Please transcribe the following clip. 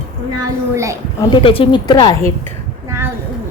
नाव लिहिलंय. आणि ते त्याचे मित्र आहेत. नाव.